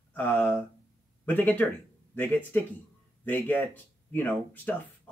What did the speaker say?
But they get dirty. They get sticky. They get, you know, stuff.